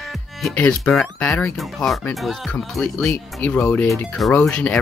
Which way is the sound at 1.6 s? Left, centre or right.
Centre.